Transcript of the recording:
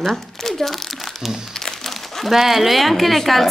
Eh già. Bello, e anche le calze.